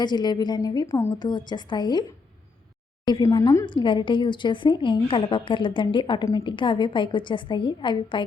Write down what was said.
జిలేబీలు అనేవి పొంగుతూ వచ్చేస్తాయి. ఇవి మనం గరిటె యూజ్ చేసి ఏం కలపక్కర్లేదండి, ఆటోమేటిక్గా అవే పైకి వచ్చేస్తాయి. అవి పైకి.